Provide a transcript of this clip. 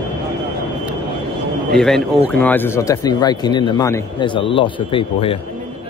The event organisers are definitely raking in the money. There's a lot of people here.